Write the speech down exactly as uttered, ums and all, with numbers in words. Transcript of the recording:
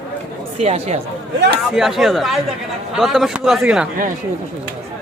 ছিয়াশি হাজার। ছিয়াশি হাজার। দরদামের সুযোগ আছে কিনা? হ্যাঁ, সীমিত সুযোগ আছে।